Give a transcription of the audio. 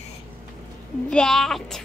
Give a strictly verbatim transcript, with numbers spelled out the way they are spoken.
That.